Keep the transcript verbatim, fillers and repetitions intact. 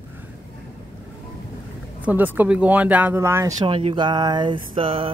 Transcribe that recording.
So I'm just gonna be going down the line showing you guys the